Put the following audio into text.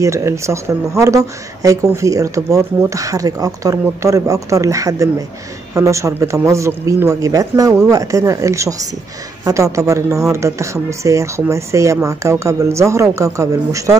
السخط النهاردة هيكون في ارتباط متحرك أكتر، مضطرب أكتر لحد ما هنشعر بتمزق بين واجباتنا ووقتنا الشخصي. هتعتبر النهاردة التخمسية الخماسية مع كوكب الزهرة وكوكب المشتري.